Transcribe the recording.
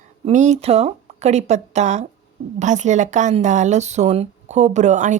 मी इथं कढीपत्ता, भाजलेला कांदा, लसूण, खोबरं आणि